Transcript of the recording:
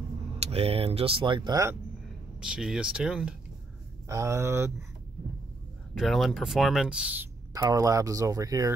And just like that, she is tuned. Adrenaline Performance, PowerLabs is over here.